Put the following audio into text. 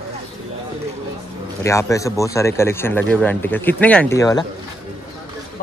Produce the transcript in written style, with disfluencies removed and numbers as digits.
और यहाँ पे ऐसे बहुत सारे कलेक्शन लगे हुए आंटी के। कितने के आंटी ये वाला?